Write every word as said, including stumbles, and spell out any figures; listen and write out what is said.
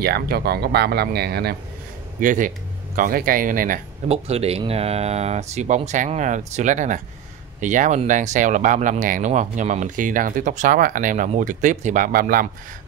Giảm cho còn có ba mươi lăm ngàn anh em, ghê thiệt. Còn cái cây này nè, cái bút thử điện uh, siêu bóng sáng uh, siêu led này nè, thì giá mình đang sale là ba mươi lăm ngàn đúng không? Nhưng mà mình khi đăng TikTok Shop á, anh em nào mua trực tiếp thì ba mươi lăm.